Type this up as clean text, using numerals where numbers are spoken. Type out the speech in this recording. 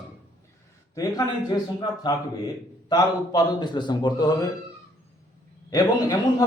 তো এখানে যে সংখ্যা থাকবে তার উৎপাদক বিশ্লেষণ করতে হবে এবং এমনভাবে।